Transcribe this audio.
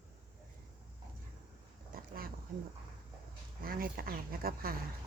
ตัดรากออกให้หมด ล้างให้สะอาดแล้วก็ผ่า